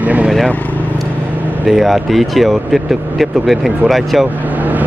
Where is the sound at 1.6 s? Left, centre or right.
Centre.